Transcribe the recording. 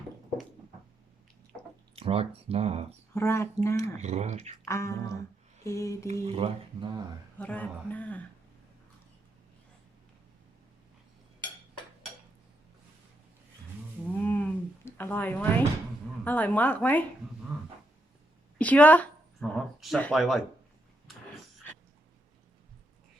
Ragna. ราดหน้า Rag. RAD. Ragna. ราดหน้า อืม อร่อยไหม อร่อยมากไหมเชื่อ Uh-huh. แซ่บหลายๆ.